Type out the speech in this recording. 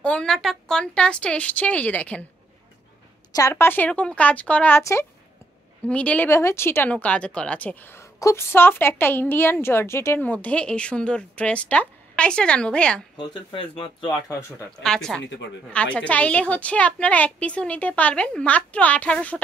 ওড়নাটা কন্ট্রাস্টে এসছে, এই যে দেখেন চারপাশে এরকম কাজ করা আছে, মিডলে এভাবে ছিটানো কাজ করা আছে। খুব সফট একটা ইন্ডিয়ান জর্জেটের মধ্যে এই সুন্দর ড্রেসটা। প্রাইসটা জানবো ভাইয়া? হোলসেল প্রাইস মাত্র 1800 টাকা। আচ্ছা। নিতে পারবে। আচ্ছা, চাইলে হচ্ছে আপনারা এক পিসও নিতে পারবেন মাত্র 1800।